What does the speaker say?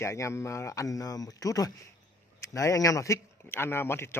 Anh em ăn một chút thôi. Đấy, anh em nào thích ăn món thịt chó.